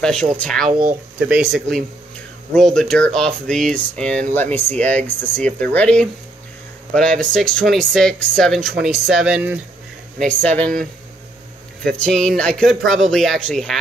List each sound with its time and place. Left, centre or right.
0.0 s speech: centre
0.7 s speech: right
1.2 s speech: centre
10.2 s speech: centre